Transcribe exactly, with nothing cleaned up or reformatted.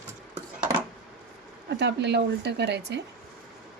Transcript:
आता आपल्याला उलटं करायचं आहे.